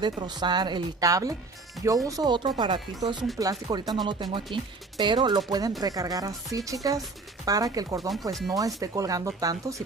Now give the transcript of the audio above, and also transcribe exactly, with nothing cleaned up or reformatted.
De trozar el cable. Yo uso otro aparatito, es un plástico, ahorita no lo tengo aquí, pero lo pueden recargar así, chicas, para que el cordón pues no esté colgando tanto. Si